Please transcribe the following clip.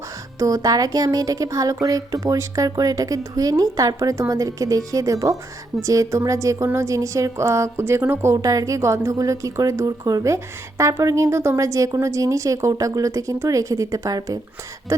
তো তার আগে আমি এটাকে ভালো করে একটু পরিষ্কার করে এটাকে ধুয়ে নিই, তারপরে তোমাদেরকে দেখিয়ে দেব যে তোমরা যে কোনো জিনিসের যে কোনো কৌটার আর কি গন্ধগুলো কী করে দূর করবে। তারপরে কিন্তু তোমরা যে কোনো জিনিস এই কৌটাগুলোতে কিন্তু রেখে দিতে পারবে। তো।